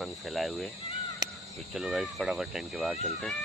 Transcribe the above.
पंख फैलाए हुए। तो चलो गाइस फटाफट टेंट के बाहर चलते हैं।